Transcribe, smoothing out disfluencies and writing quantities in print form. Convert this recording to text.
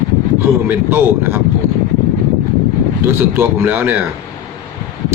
เฮอร์เมนโตนะครับผม โดยส่วนตัวผมแล้วเนี่ย